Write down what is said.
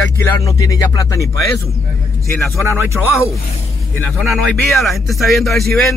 Alquilar no tiene ya plata ni para eso. Si en la zona no hay trabajo, si en la zona no hay vida, la gente está viendo a ver si vende.